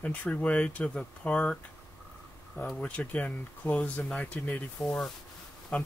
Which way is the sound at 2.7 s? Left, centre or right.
Centre.